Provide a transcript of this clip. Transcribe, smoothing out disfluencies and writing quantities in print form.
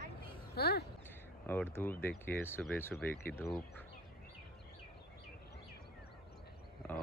हाँ। और धूप देखिए, सुबह सुबह की धूप।